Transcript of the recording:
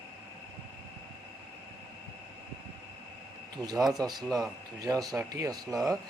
तुझाच असला, तुझ्यासाठी असला.